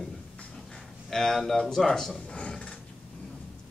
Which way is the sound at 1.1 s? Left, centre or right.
Centre.